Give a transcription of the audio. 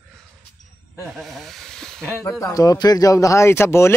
बताओ। तो फिर जब नहा ये सब बोले।